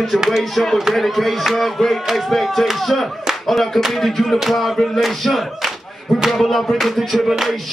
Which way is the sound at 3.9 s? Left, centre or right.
Centre.